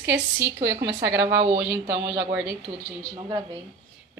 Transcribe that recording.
Esqueci que eu ia começar a gravar hoje, então eu já guardei tudo, gente, não gravei.